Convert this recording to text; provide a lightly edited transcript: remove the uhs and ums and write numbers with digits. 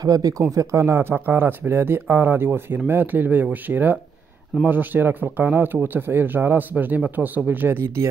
مرحبا بكم في قناة عقارات بلادي، أراضي وفيرمات للبيع والشراء. المرجو الاشتراك في القناة وتفعيل الجرس باش ديما توصلوا بالجديد ديالنا.